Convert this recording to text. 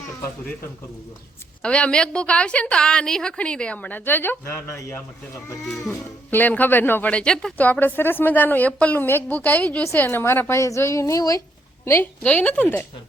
પાછું રિટર્ન કરવું જોઈએ. હવે આ મેકબુક આવશે ને તો આ નહીં હખણી રે હમણાં, જોજો. ના ના, એ આમાં ઠેલા બધી. એટલે એને ખબર ન પડે છે. તો આપણે સરસ મજાનું એપલ નું મેકબુક આવી ગયું છે અને મારા ભાઈએ જોયું નહીં હોય. નહીં જોયું નતું ને તે?